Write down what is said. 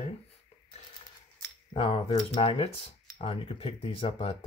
Now there's magnets. You can pick these up at